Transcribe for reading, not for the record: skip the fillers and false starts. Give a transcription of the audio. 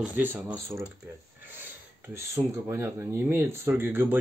Здесь она 45. То есть сумка, понятно, не имеет строгих габаритов.